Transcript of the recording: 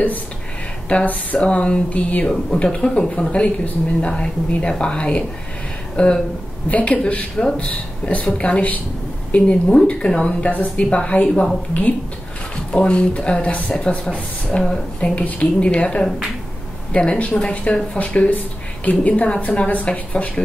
Ist, dass die Unterdrückung von religiösen Minderheiten wie der Bahai weggewischt wird. Es wird gar nicht in den Mund genommen, dass es die Bahai überhaupt gibt. Und das ist etwas, was, denke ich, gegen die Werte der Menschenrechte verstößt, gegen internationales Recht verstößt.